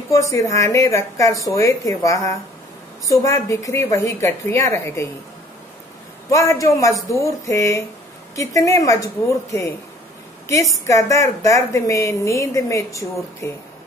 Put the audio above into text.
को सिरहाने रखकर सोए थे वह, सुबह बिखरी वही गठरियां रह गई। वह जो मजदूर थे कितने मजबूर थे, किस कदर दर्द में नींद में चूर थे।